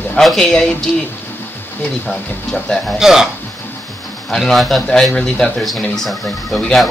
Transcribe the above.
Okay, yeah, Diddy Kong can jump that high. Ugh. I don't know. I really thought there was gonna be something, but we got.